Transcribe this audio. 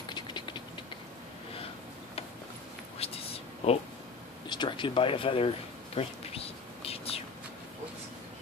What's this? Oh, distracted by a feather. Come here, baby. Get you.